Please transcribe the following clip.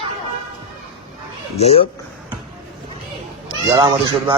যাই হোক, যারা আমাদের শোরুমে।